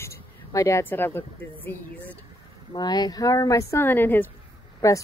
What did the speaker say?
My dad said I looked diseased. However, my son and his best